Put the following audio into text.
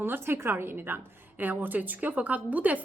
Tekrar yeniden ortaya çıkıyor. Fakat bu defa